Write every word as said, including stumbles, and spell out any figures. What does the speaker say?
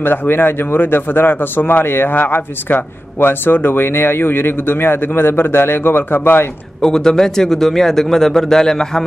Madaxweynaha Jamhuuriyadda Federaalka Soomaaliya ee ahaa cafiska waan soo dhoweynay, ayuu yidhi gudoomiyaha degmada Berdaale ee gobolka Baay. Ugu dambeyntii, gudoomiyaha degmada Berdaale Maxamed.